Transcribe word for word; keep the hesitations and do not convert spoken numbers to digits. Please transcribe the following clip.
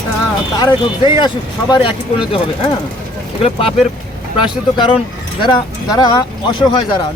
তারেক হোক, যেই আসুক, সবার একই পরিণতি হবে। হ্যাঁ, এগুলো পাপের প্রায়শ্চিত্ত। কারণ যারা যারা অসহায়, যারা।